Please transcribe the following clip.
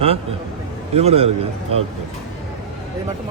ஆ, இது மட்டும் இருக்கு. ஓகே. இது மட்டும்.